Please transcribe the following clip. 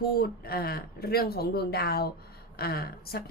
พูด เรื่องของดวงดาว สัก